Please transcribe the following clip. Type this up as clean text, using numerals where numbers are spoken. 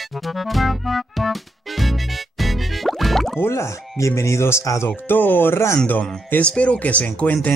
Hola, bienvenidos a Doctor Random. Espero que se encuentren.